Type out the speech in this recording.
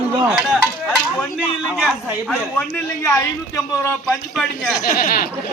அட, அது ஒண்ணு இல்லைங்க, அது ஒண்ணு இல்லைங்க, 550 ரூபா பஞ்சு பாடிங்க.